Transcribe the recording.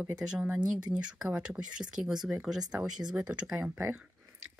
Kobietę, że ona nigdy nie szukała czegoś wszystkiego złego, że stało się złe, to czekają pech.